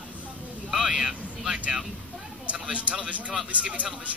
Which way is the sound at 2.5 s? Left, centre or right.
Right.